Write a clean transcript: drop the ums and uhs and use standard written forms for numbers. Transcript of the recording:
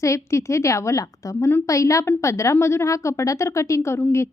Shape तिथे द्यावं लागतं. म्हणून पहिला आपण पदरामधून हा कपडा तर कटिंग करून घेतो.